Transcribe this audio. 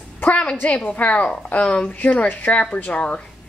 Prime example of how generous trappers are.